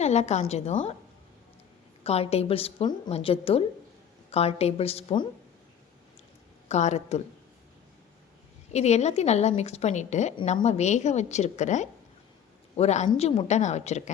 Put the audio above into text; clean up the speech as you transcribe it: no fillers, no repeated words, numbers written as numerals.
நல்லா காஞ்சதும் 1/4 table spoon மஞ்சத்தூள், 1/4 டேபிள் ஸ்பூன் காரத்தூள், இது எல்லாத்தையும் நல்லா மிக்ஸ் பண்ணிவிட்டு நம்ம வேக வச்சுருக்கிற ஒரு 5 முட்டை நான் வச்சுருக்கேன்.